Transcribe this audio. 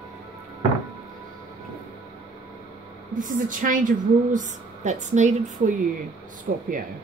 This is a change of rules that's needed for you, Scorpio.